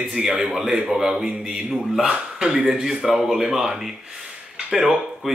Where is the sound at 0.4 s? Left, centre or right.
Centre.